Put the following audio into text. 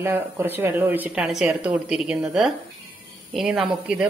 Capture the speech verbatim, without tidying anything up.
കുറച്ച് വെള്ളം ഒഴിച്ചിട്ടാണ് ചേർത്ത് കൊടുത്തിരിക്കുന്നത്. ഇനി നമുക്കിത്